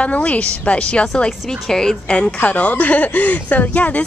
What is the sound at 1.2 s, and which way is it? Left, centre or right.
Speech, centre.